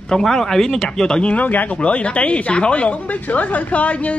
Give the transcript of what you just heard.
Không phá đâu, ai biết nó chập vô tự nhiên nó ra cục lửa gì nó cháy xì khói luôn. Cũng biết sửa khơi khơi như.